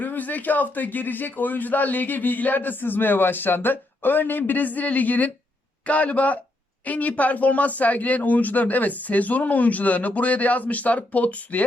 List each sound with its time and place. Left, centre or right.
0.0 s a man's voice: left